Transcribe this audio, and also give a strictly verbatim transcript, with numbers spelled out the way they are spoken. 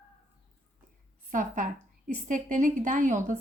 Zafer, isteklerine giden yolda.